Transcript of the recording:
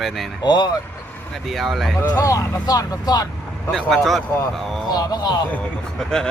ไปไหนนะ โอ้ คดีเอาอะไร มาช่อมาซ่อนมาซ่อน เนี่ยมาชอด คอ อ๋อ คอมาคอ